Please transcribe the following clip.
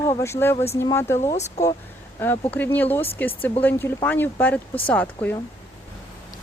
Важливо знімати луску, покрівні луски з цибулин тюльпанів перед посадкою.